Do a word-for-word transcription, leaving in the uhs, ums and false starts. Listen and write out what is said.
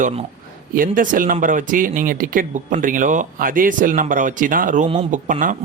வரணும். எந்த செல் நம்பரை வச்சு நீங்கள் டிக்கெட் புக் பண்ணுறீங்களோ, அதே செல் நம்பரை வச்சு தான் ரூமும் புக் பண்ண.